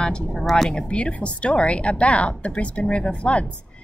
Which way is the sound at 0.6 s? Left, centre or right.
Centre.